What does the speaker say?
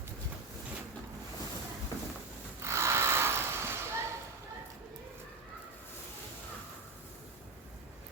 (no speech)